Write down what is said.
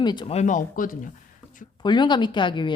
좀 얼마 없거든요. 볼륨감 있게 하기 위해.